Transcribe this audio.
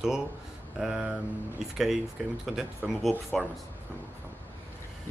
E fiquei muito contente. Foi uma boa performance. Foi uma boa performance.